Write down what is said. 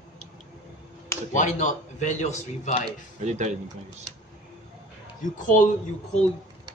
Okay. Why not Velio's revive? I did that anyways. You call.